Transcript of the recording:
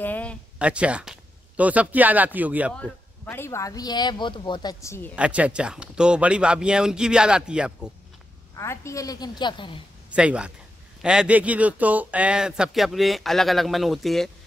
है। अच्छा, तो सबकी याद आती होगी आपको? बड़ी भाभी है, वो तो बहुत अच्छी है। अच्छा, तो बड़ी भाभी हैं, उनकी भी याद आती है आपको? आती है, लेकिन क्या करें। सही बात है। देखिए दोस्तों, सबके अपने अलग अलग मन होते हैं।